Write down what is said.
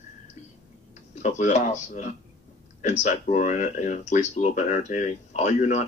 Hopefully that was insightful or at least a little bit entertaining. Are you not